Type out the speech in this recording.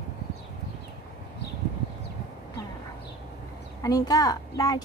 อันนี้ก็ได้